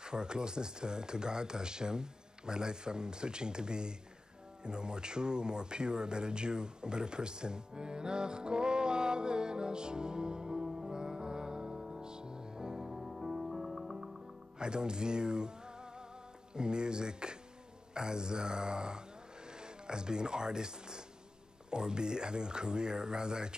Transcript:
For closeness to God, to Hashem. My life, I'm searching to be more true, more pure, a better Jew, a better person. ונחקורה ונשובה. I don't view music as being an artist or having a career. Rather, I